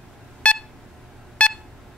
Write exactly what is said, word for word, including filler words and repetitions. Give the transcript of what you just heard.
(no speech)